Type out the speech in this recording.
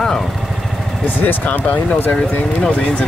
This is his compound. He knows everything. He knows the ins and